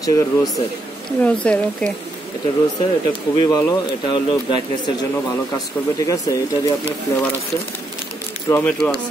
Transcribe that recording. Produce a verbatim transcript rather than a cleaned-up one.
রোজের। রোজের, ওকে। এটা রোজের, এটা খুবই ভালো। এটা হলো ব্রাইটনেসের জন্য ভালো কাজ করবে, ঠিক আছে। এটা দিয়ে আপনার ফ্লেভার আছে, টমেটো আছে।